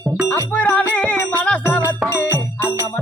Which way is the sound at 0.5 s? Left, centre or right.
Left.